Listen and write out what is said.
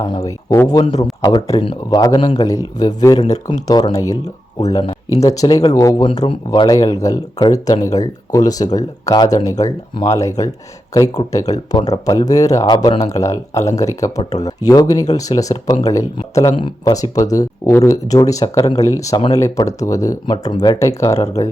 ஆனவை. ஒவ்வொன்றும் அவற்றின் வாகனங்களில் வெவ்வேறு நிற்கும் தோரணையில் உள்ளன. இந்த சிலைகள் ஒவ்வொன்றும் வளையல்கள், கழுத்தணிகள், கொலுசுகள், காதணிகள், மாலைகள், கைக்குட்டைகள் போன்ற பல்வேறு ஆபரணங்களால் அலங்கரிக்கப்பட்டுள்ளன. யோகினிகள் சில சிற்பங்களில் மத்தளம் வாசிப்பது, ஒரு ஜோடி சக்கரங்களில் சமநிலைப்படுத்துவது மற்றும் வேட்டைக்காரர்கள்.